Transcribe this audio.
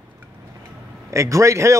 And great hail.